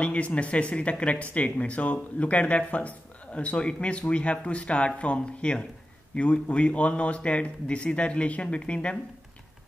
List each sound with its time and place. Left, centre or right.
0.0 s speech: left